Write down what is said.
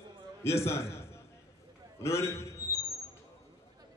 Yes, I. You ready?